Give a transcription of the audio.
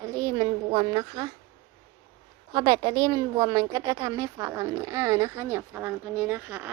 ตอรี่มันบวมนะคะ พอแบตเตอรี่มันบวมมันก็จะทำให้ฝาหลังเนี่ยอ้านะคะ เนี่ยฝาหลังตัวนี้นะคะ